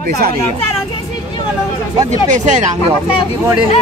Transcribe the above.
袂使哩。我是八岁人哟，毋是你讲咧。